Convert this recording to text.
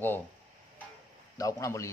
Đó cũng là một lý.